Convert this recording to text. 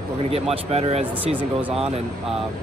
We're going to get much better as the season goes on, and